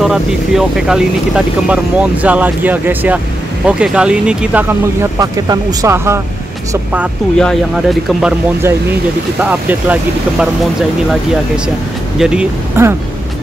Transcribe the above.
Tora TV. Oke, kali ini kita di Kembar Monza lagi ya guys ya. Oke, kali ini kita akan melihat paketan usaha sepatu ya yang ada di Kembar Monza ini. Jadi kita update lagi di Kembar Monza ini lagi ya guys ya. Jadi